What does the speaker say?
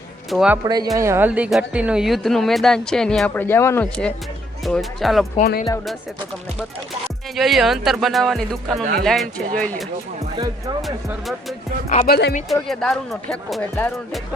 તો આપણે જો અહીંયા હલ્દી ઘાટીનું યુદ્ધનું મેદાન છે, ત્યાં આપણે જવાનું છે. તો ચાલો, ફોન એલાઉડ હશે તો તમને બતાવું. જોઈએ, અંતર બનાવવાની દુકાનોની લાઈન છે, જોઈ લ્યો. આ બધા મિત્રો કે દારૂનો ઠેકો છે, દારૂનો ઠેકો.